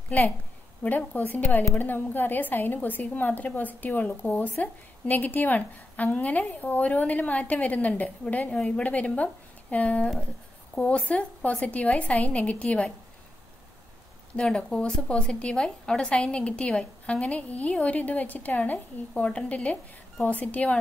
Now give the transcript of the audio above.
അല്ലേ? ഇവിടെ കോസിന്റെ വാല്യൂ, ഇവിടെ നമുക്കറിയാം സൈനും കൊസീക്കും മാത്രമേ പോസിറ്റീവ് ഉള്ളൂ, കോസ് നെഗറ്റീവാണ്. അങ്ങനെ ഓരോന്നിലും മാറ്റം വരുന്നുണ്ട്. ഇവിടെ വരുമ്പം കോസ് പോസിറ്റീവായി, സൈൻ നെഗറ്റീവായി. ഇതുണ്ടോ, കോസ് പോസിറ്റീവായി, അവിടെ സൈൻ നെഗറ്റീവായി. അങ്ങനെ ഈ ഒരു ഇത് വെച്ചിട്ടാണ് ഈ ക്വാഡ്രൻറ്റിൽ പോസിറ്റീവാണ്.